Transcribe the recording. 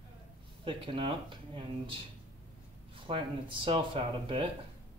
Thicken up and flatten itself out a bit.